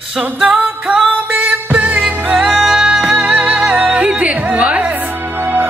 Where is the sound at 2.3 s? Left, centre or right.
Centre.